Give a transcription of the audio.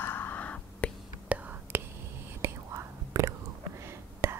Happy wa blue.